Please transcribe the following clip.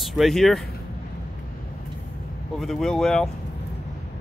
Right here, over the wheel well.